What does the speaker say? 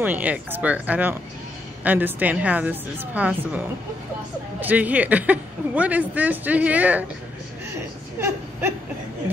Expert. I don't understand how this is possible. Jahir, what is this, Jahir?